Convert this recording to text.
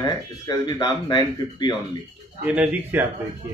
है, इसका भी दाम 950 ओनली। ये नज़दीक से आप देखिए।